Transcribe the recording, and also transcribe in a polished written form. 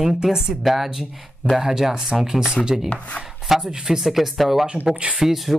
Intensidade da radiação que incide ali. Fácil ou difícil essa questão? Eu acho um pouco difícil, viu?